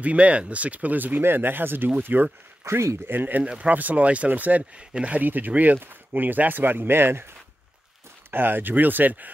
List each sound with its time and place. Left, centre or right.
0.0 s speech: right
1.2 s speech: right
2.7 s speech: right
3.5 s speech: right
8.3 s speech: right